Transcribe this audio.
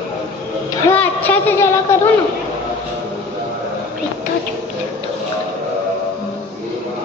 थोड़ा अच्छा से चला करो ना। इतना।